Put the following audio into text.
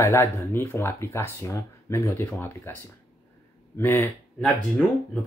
Ladan li, fè yon aplikasyon, menm jan w te fè yon aplikasyon. Men, n ap di nou, nou.